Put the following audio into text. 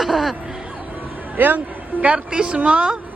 Yung kartis mo?